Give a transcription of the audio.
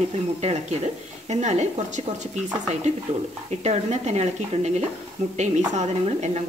ഇപ്പോൾ ഈ മുട്ട ഇളക്കിയത്. എന്നാലേ കുറച്ച് കുറച്ച് പീസസ് ആയിട്ട് കിട്ടുള്ളൂ. ഇട്ട ഉടനെ തന്നെ ഇളക്കിയിട്ടുണ്ടെങ്കിൽ മുട്ടയും ഈ സാധനങ്ങളും എല്ലാം.